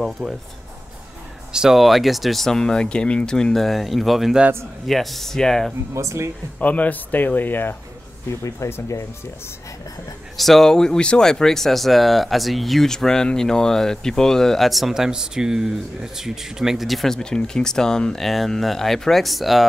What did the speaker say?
With. So I guess there's some gaming too involved in that. Yes, yeah. Mostly? Almost daily, yeah. We play some games, yes. So we saw HyperX as a huge brand. You know, people had sometimes to make the difference between Kingston and HyperX.